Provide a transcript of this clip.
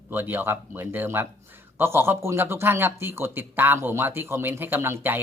ตัวเดียวครับเหมือนเดิมครับ ก็ขอขอบคุณครับทุกท่านครับที่กดติดตามผมครับที่คอมเมนต์ให้กำลังใจ